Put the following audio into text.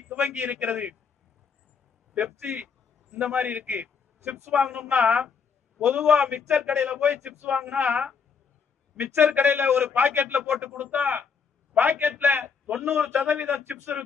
துவங்கி இருக்கிறது. பெப்சி இந்த மாதிரி இருக்கு. சிப்ஸ் வாங்கணும்னா பொதுவா மிக்சர் கடையில போய் சிப்ஸ் வாங்கினா மிக்சர் கடையில ஒரு பாக்கெட்ல போட்டு கொடுத்தா பாக்கெட்ல 90% சிப்ஸ் இருக்கும்.